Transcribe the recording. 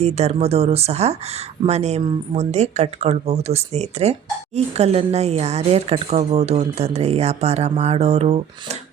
ಧರ್ಮದವರು ಸಹ ಮನೆ ಮುಂದೆ ಕಟ್ಕೊಳ್ಬಹುದು ಸ್ನೇಹಿತರೆ. ಈ ಕಲ್ಲನ್ನು ಯಾರ್ಯಾರು ಕಟ್ಕೋಬೋದು ಅಂತಂದರೆ ವ್ಯಾಪಾರ ಮಾಡೋರು.